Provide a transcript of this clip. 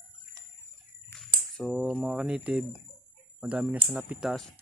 So mga kanative, madami na siya napitas.